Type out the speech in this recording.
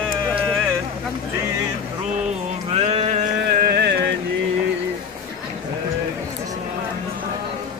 Λυτρωμένη.